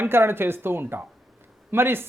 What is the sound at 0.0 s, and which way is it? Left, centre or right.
Speech, right.